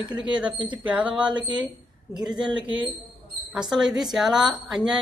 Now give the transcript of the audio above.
ధనికులకి తప్పించి పేదవాళ్ళకి, గిరిజనులకి అసలు ఇది చాలా అన్యాయం.